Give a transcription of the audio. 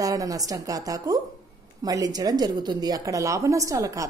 నష్టం ఖాతాకు మళ్లించడం జరుగుతుంది. అక్కడ లాభ నష్టాల ఖాతా.